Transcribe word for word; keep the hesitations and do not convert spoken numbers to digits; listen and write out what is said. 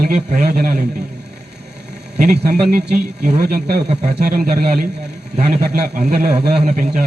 కలిగే ప్రయోజనాలు ఏంటి? దీనికి సంబంధించి ఈ రోజంతా ఒక ప్రచారం జరగాలి. దాని పట్ల అందరిలో అవగాహన పెంచాలి.